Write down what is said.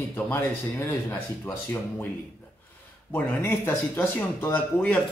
Y tomar el señuelo es una situación muy linda. Bueno, en esta situación toda cubierta.